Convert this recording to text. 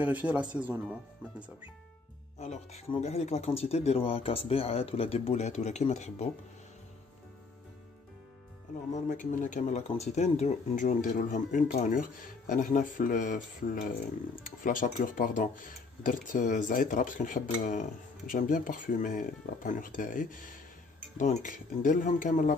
Vérifier l'assaisonnement، ما تنساوش. Alors تحكموا كاع هذيك la quantité، ديروها هكا صبيعات ولا des boulettes ولا كيما تحبوا. Alors مور ما كملنا كامل la quantité، نجو نديرو لهم une panure. أنا هنا في la chapelure، pardon، درت زعتره parce que نحب، j'aime bien parfumer la panure تاعي. Donc ندير لهم كامل.